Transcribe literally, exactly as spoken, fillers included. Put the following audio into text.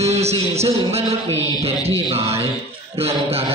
คือสิ่งซึ่งมนุษย์มีเป็นที่หมายตรงกับ